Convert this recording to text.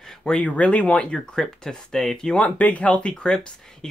where you really want your crypt to stay. If you want big, healthy crypts, you